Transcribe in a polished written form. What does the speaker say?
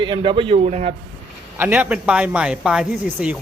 BMW นะครับ อันเนี้ยเป็นปลายใหม่ปลายที่ CC